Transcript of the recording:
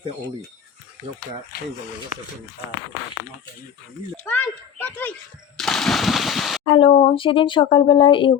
Hello, সেদিন সকালবেলায়।